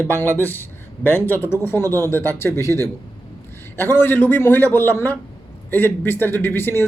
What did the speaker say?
Bangladesh bank যতটুকু প্রণোদনা দেয় তার চেয়ে বেশি দেবো। এখন ওই যে লুবি মহিলা বললাম না, এই যে বিস্তারিত ডিবিসি নিউজ।